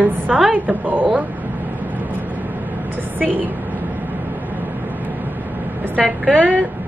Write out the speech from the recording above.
Inside the bowl to see. Is that good?